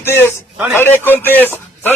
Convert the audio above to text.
29, 29.5.